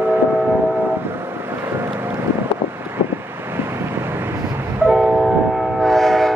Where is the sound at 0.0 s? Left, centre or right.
Right.